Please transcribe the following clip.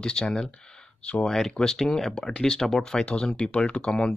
This channel. So I requesting at least about 5,000 people to come on.